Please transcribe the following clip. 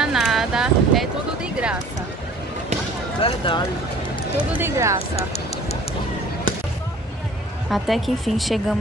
Nada, é tudo de graça. Verdade. Tudo de graça. Até que enfim chegamos.